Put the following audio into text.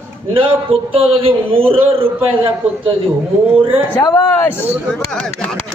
ನಾ ಕೂತೋದೀವಿ 3 ರೂಪಾಯಿದಾಗ ಕೂತದೀವಿ 3. ಶಬಾಷ್.